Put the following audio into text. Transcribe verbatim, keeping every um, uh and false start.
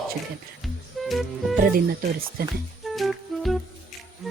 ಹತ್ರದಿಂದ ತೋರಿಸ್ತೇನೆ.